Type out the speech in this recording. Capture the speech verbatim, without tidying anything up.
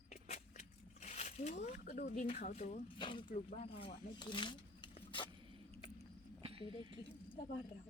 โอ้ก็ดูดินเขาตัวเอาไปปลูกบ้านเราอ่ะได้กินไหม ดูได้กินถ้าบ้านเรา